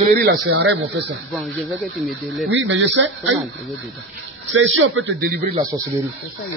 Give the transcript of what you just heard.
Là, c'est un rêve, on fait ça. Bon, je veux que tu me délivres. Oui, mais je sais. C'est ici on peut te délivrer de la sorcellerie.